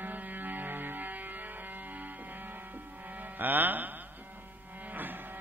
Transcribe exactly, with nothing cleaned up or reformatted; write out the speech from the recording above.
हाँ।